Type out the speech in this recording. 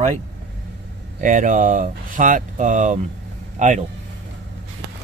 Right? At hot idle.